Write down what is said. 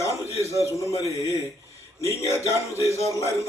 John Vijay sir சொன்ன மாதிரி நீங்கள் ஜான் விஜய் சார்லாம் இருந்தால்.